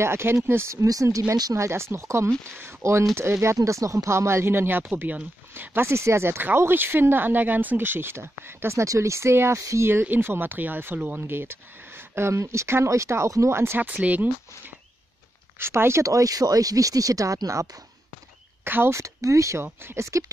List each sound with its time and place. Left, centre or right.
0.0 s speech: right
0.7 s speech: right
10.0 s speech: right
13.7 s speech: right
15.6 s speech: right
18.6 s speech: right
18.9 s speech: right
19.6 s speech: right